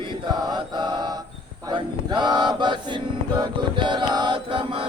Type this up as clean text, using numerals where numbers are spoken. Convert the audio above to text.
Vidhata Punjab Sindhu Gujarat.